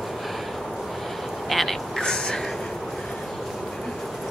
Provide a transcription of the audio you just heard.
Annex.